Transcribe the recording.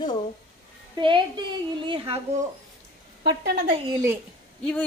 ಇದು ಪೇಟೆ ಇಲಿ ಹಾಗೂ ಪಟ್ಟಣದ ಇಲಿ ಇವು.